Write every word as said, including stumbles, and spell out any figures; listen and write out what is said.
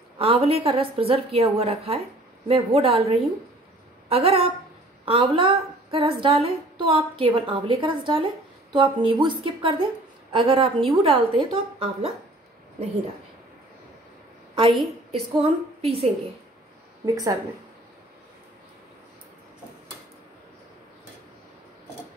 आंवले का रस प्रिजर्व किया हुआ रखा है, मैं वो डाल रही हूँ। अगर आप आंवला का रस डालें तो आप केवल आंवले का रस डालें, तो आप नींबू स्किप कर दें। अगर आप नींबू डालते हैं तो आप आंवला नहीं डालें। आइए इसको हम पीसेंगे मिक्सर में।